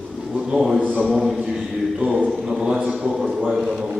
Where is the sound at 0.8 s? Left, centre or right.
Right.